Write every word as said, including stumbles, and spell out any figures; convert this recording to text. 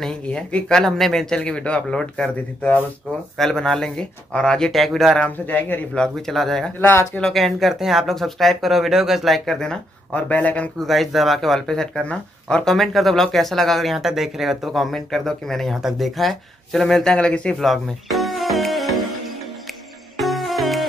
नहीं की है, क्योंकि कल हमने मेन चैनल की वीडियो अपलोड कर दी थी, तो अब उसको कल बना लेंगे और आज ये टैग वीडियो आराम से जाएगी और ये व्लॉग भी चला जाएगा। चलो आज के व्लॉग एंड करते हैं। आप लोग सब्सक्राइब करो, वीडियो को लाइक कर देना और बेल आइकन को गाइस दबा के ऑल पे सेट करना और कमेंट कर दो व्लॉग कैसा लगा। अगर यहाँ तक देख रहे हो तो कमेंट कर दो कि मैंने यहाँ तक देखा है। चलो मिलते हैं अगले किसी व्लॉग में।